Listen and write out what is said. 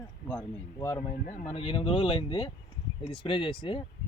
వారమైంది. వారం అయింది. మనకి 8 రోజులు అయింది ఇది స్ప్రే చేసి.